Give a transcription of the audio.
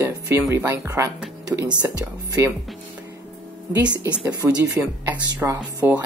The film rewind crank to insert your film. This is the Fujifilm X-Tra 400.